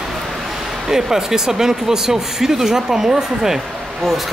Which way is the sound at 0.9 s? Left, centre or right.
Centre.